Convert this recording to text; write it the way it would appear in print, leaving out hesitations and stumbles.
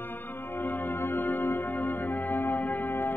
(no speech)